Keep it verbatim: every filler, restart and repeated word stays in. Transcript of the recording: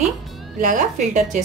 ఇలాగా ఫిల్టర్ చేసుకో.